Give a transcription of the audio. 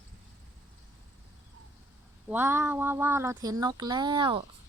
ว้าวว้าวว้าวเราเห็นนกแล้ว